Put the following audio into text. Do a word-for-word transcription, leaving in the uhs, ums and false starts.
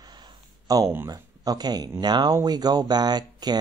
Ohm. Okay, now we go back.